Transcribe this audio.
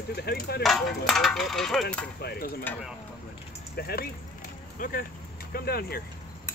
Do the heavy fighting or the fencing fighting? Doesn't matter. The heavy? Okay. Come down here.